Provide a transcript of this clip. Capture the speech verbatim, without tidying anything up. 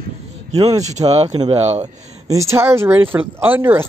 You don't know what you're talking about. These tires are rated for under a